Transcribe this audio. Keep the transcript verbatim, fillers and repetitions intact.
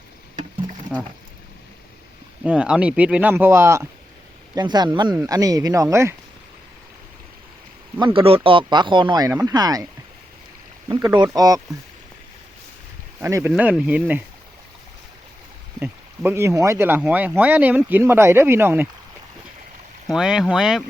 อ่ะ เนี่ยเอานี่ปิดไว้นำเพราะว่า จังสั่นมันอันนี้พี่น้องเอ้ย มันกระโดดออกปลาคอหน่อยนะมันหาย มันกระโดดออก อันนี้เป็นเนินหินนี่ นี่เบิ่งอีหอยแต่ละหอยหอยอันนี้มันกินมาได้เด้อพี่น้องนี่ หอยหอย